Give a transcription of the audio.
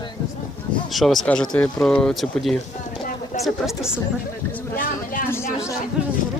Що ви скажете про цю подію? Все просто супер. Дуже, дуже.